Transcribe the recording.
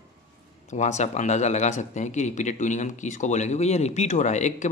तो वहाँ से आप अंदाज़ा लगा सकते हैं कि रिपीटेड ट्विनिंग हम किसको बोलेंगे, क्योंकि ये रिपीट हो रहा है, एक के।